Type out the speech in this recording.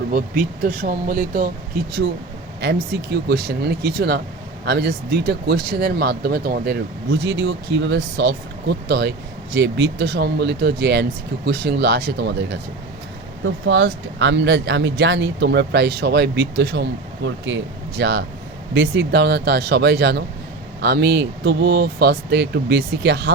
বৃত্ত সম্বলিত কিছু এমসিকিউ কোয়েশ্চেন, মানে কিছু না, আমি জাস্ট দুইটা কোয়েশ্চেনের মাধ্যমে তোমাদের বুঝিয়ে দিব কীভাবে সলভ করতে হয় যে বৃত্ত সম্বলিত যে এমসিকিউ কোয়েশ্চেনগুলো আসে তোমাদের কাছে। তো ফার্স্ট আমি জানি তোমরা প্রায় সবাই বৃত্ত সম্পর্কে যা বেসিক ধারণা তা সবাই জানো। আমি তবুও ফার্স্ট থেকে একটু বেসিকে।